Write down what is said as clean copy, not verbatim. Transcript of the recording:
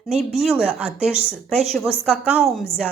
Не біле, а теж печиво з какао взяти.